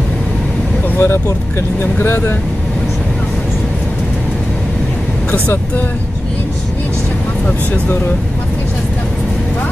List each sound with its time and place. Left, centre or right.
0.9 s speech: left